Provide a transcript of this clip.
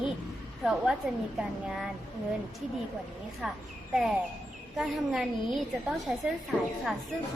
เพราะว่าจะมีการงานเงินที่ดีกว่านี้ค่ะ แต่การทำงานนี้จะต้องใช้เส้นสายค่ะ ซึ่ง